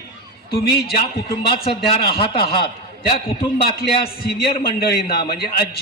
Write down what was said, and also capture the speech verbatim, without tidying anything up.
तुम्ही ज्या कुटुंबात सध्या राहत आहात त्या कुटुंबातल्या सिनियर मंडळींना, म्हणजे आजी.